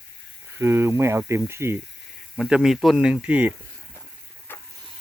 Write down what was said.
คือไม่เอาเต็มที่ มันจะมีต้นหนึ่งที่